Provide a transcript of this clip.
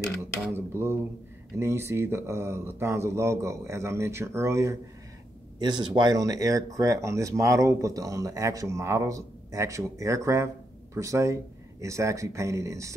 In Lufthansa blue, and then you see the Lufthansa logo. As I mentioned earlier, this is white on the aircraft on this model, but on the actual models, actual aircraft per se, it's actually painted in